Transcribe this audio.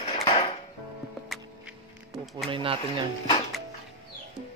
Pupunuin natin yan.